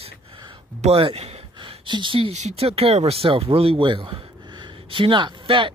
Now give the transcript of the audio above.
But she took care of herself really well. She not fat.